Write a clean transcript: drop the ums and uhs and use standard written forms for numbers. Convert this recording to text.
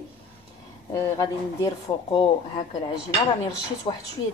غادي ندير فوقو هكا العجينة. راني رشيت واحد شوية.